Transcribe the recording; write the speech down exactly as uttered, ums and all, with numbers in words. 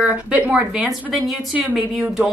A bit more advanced within YouTube, maybe you don't